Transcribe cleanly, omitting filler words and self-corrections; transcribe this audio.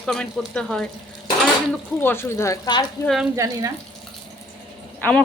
Comment করতে হয়, আমার কিন্তু খুব অসুবিধা হয়। কার কী হয় আমি জানি না, আমার।